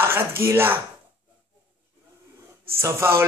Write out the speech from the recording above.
את גילה? סוף העולם.